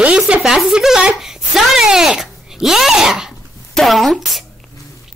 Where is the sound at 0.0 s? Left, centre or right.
Centre.